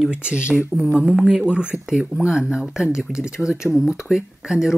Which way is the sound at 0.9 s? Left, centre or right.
Centre.